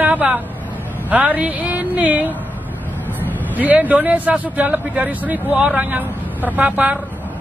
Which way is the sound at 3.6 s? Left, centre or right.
Right.